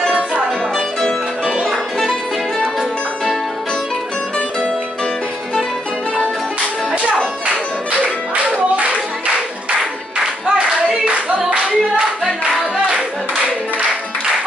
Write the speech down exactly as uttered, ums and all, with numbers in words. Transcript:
Dançar agora. Então, vai, Maria, não tem nada a saber.